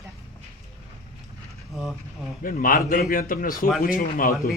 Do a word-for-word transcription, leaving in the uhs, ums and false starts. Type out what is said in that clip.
અ, અ, બેન, માર્ગ દરમિયાન તમને શું પૂછવામાં આવતું?